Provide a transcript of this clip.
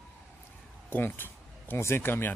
Conto com os encaminhamentos.